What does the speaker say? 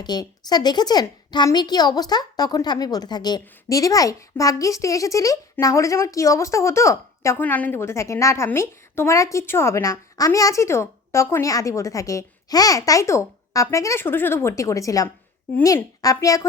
Sir দেখেছেন ঠাম্মির কি অবস্থা? তখন ঠাম্মি বলতে থাকে, দিদি ভাই ভাগ্যিস তুই এসেছিলি, না হলে যে আমার কী অবস্থা হতো। তখন আনন্দ বলতে থাকে, না ঠাম্মি তোমার আর কিচ্ছু হবে না, আমি আছি তো। তখনই আদি বলতে থাকে, হ্যাঁ তাই তো, আপনাকে না শুধু শুধু ভর্তি করেছিলাম, নিন আপনি এখন।